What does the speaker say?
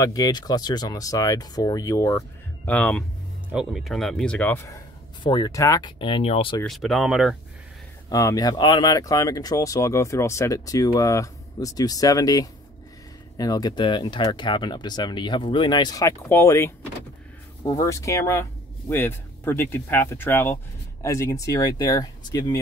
Gauge clusters on the side for your, oh, let me turn that music off, for your tach and also your speedometer. You have automatic climate control, so I'll go through, I'll set it to, let's do 70, and I'll get the entire cabin up to 70. You have a really nice high quality reverse camera with predicted path of travel. As you can see right there, it's giving me